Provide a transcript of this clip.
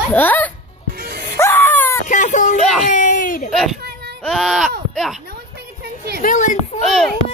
Huh? Ah! Castle raid! No one's paying attention. Villain fly.